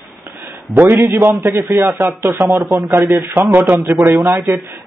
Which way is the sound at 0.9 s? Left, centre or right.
Right.